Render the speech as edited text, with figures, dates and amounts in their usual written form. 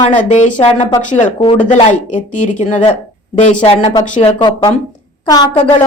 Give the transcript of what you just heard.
ദേശാടന പക്ഷികൾ കൂടുതലായി എത്തിയിരിക്കുന്നത്. ദേശാടന പക്ഷികൾക്കൊപ്പം കാക്കകളും.